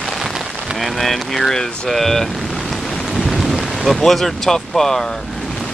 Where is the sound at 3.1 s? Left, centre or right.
Centre.